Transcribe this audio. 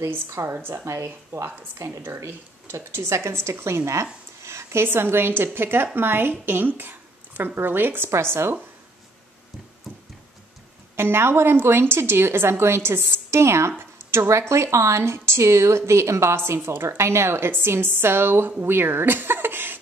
These cards that my block is kind of dirty. Took 2 seconds to clean that. Okay, so I'm going to pick up my ink from Early Espresso. And now what I'm going to do is I'm going to stamp directly on to the embossing folder. I know it seems so weird.